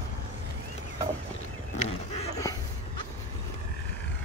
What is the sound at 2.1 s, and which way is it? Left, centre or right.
Dog, centre.